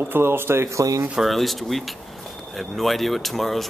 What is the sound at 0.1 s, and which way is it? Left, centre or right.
Speech, right.